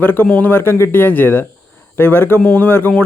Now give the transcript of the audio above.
ഇവർക്ക് 3 പേർക്കും കിട്ടുകയും ചെയ്ത്. അപ്പോൾ ഇവർക്ക് 3 പേർക്കും കൂടെ.